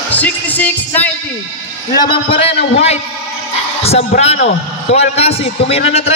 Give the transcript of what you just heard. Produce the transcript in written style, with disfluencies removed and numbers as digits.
66-90. Lamang pa rin ang white. Zambrano to Alcasid. Tumira na tres.